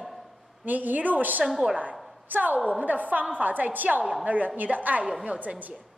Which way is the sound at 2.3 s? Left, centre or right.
Right.